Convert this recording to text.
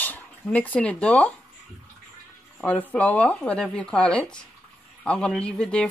Mixing the dough or the flour, whatever you call it. I'm going to leave it there.